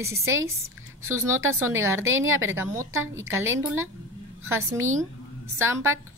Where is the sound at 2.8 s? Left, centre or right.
Right.